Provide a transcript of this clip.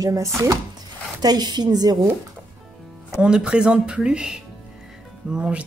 J'aime assez. Taille fine 0. On ne présente plus. Mon